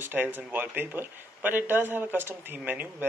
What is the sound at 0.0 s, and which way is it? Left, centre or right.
Speech, right.